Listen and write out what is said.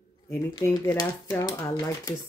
Anything that I sell, I like to